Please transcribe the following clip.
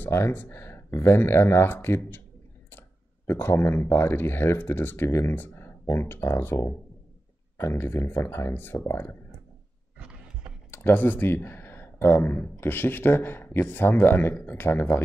1. Wenn er nachgibt, bekommen beide die Hälfte des Gewinns und also einen Gewinn von 1 für beide. Das ist die Geschichte. Jetzt haben wir eine kleine Variante.